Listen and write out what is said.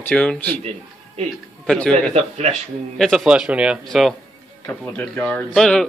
Platoons. He didn't. He said it's a flesh wound. It's a flesh wound, yeah. So, a couple of dead guards. But